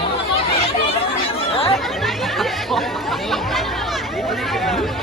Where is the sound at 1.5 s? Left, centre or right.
Left.